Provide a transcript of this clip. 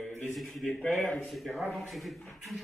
Les écrits des pères, etc. Donc c'était toujours